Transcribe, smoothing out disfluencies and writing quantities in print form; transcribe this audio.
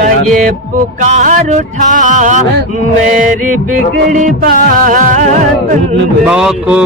ये पुकार उठा, मेरी बिगड़ी बात। बहुत खूब।